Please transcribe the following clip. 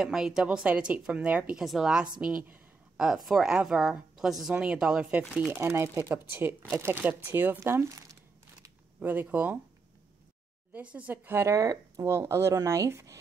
My double-sided tape from there because it lasts me forever. Plus it's only $1.50, and I picked up two of them. Really cool. This is a cutter, well, a little knife.